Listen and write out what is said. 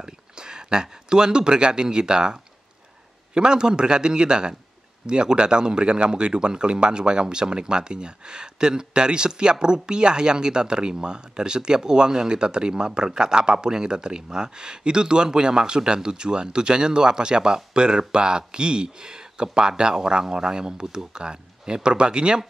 Nah, Tuhan tuh berkatin kita. Memang Tuhan berkatin kita kan. Ini aku datang untuk memberikan kamu kehidupan kelimpahan supaya kamu bisa menikmatinya. Dan dari setiap rupiah yang kita terima, dari setiap uang yang kita terima, berkat apapun yang kita terima, itu Tuhan punya maksud dan tujuan. Tujuannya untuk apa siapa? Berbagi kepada orang-orang yang membutuhkan. Ya, berbaginya